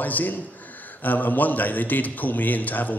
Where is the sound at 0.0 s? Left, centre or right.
Left.